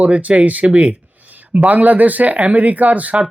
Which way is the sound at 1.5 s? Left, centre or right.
Right.